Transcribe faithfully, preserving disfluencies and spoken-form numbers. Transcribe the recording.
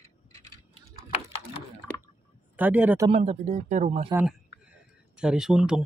Tadi ada teman tapi dia ke rumah sana cari suntung.